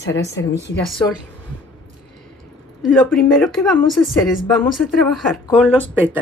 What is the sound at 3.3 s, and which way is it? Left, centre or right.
Speech, centre.